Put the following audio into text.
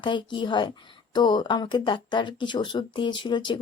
মাথায় কী হয়। তো আমাকে ডাক্তার কিছু ওষুধ দিয়েছিল।